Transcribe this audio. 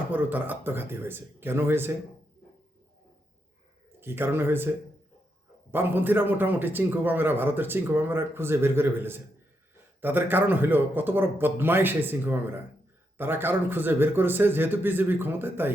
তারপরেও তার আত্মঘাতী হয়েছে। কেন হয়েছে? কী কারণে হয়েছে? বামপন্থীরা মোটামুটি চিঙ্কু বামেরা, ভারতের চিঙ্কু বামেরা খুঁজে বের করে ফেলেছে। তাদের কারণ হইল কত বড় বদমাইশ এই চিঙ্কু বামেরা। তারা কারণ খুঁজে বের করেছে, যেহেতু বিজেপি ক্ষমতায় তাই।